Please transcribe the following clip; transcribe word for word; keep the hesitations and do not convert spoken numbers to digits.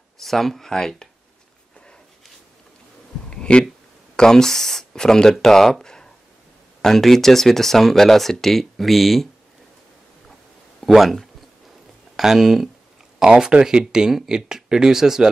some height. It comes from the top and reaches with some velocity v one, and after hitting it reduces